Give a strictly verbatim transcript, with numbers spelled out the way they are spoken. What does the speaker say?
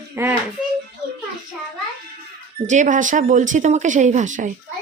হ্যাঁ, যে ভাষা বলছি তোমাকে সেই ভাষায়।